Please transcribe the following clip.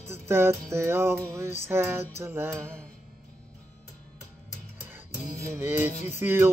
That they always had to laugh. Even if you feel.